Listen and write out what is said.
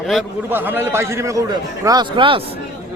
গরু বা হামলাইলে পাইছি নিবে গরুটা। Cross cross.